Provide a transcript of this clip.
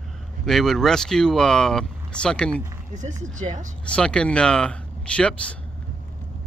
They would rescue sunken. Is this a jet? Sunken ships.